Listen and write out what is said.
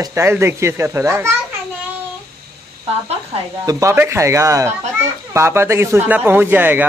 Style देखिए इसका थोड़ा। पापा खाएगा। तुम पापे खाएगा? पापा तक की सूचना पहुंच जाएगा।